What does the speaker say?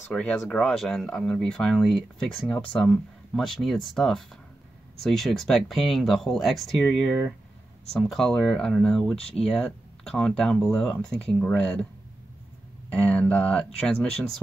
Where he has a garage, and I'm going to be finally fixing up some much needed stuff. So you should expect painting the whole exterior, some color, I don't know which yet. Comment down below. I'm thinking red. And transmission.